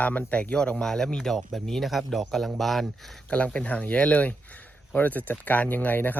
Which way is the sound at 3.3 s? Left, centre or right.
Left.